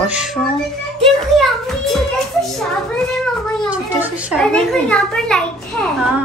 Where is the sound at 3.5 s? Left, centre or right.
Centre.